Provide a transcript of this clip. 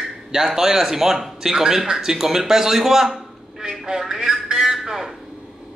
Ya está, oiga, Simón. 5,000 pesos, dijo, va. 5,000 pesos.